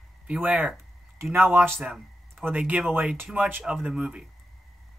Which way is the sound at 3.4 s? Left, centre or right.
Right.